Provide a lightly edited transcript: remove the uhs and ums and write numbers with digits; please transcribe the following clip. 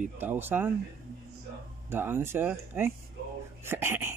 3,000. The answer, eh?